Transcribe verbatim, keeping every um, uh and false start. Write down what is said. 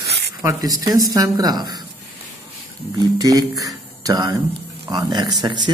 For distance time graph, we take time on x-axis.